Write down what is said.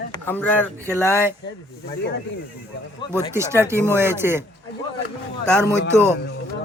আমরা খেলায় 32টা টিম হয়েছে, তার মধ্যে।